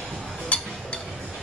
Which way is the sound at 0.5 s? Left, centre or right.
Left.